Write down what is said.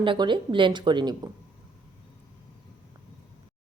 করে ব্লেন্ড করে নিব।